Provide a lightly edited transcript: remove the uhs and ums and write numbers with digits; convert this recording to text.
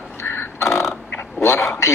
วัดที่